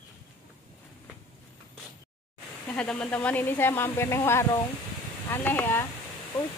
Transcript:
Nah teman-teman, ini saya mampir neng warung. Aneh ya.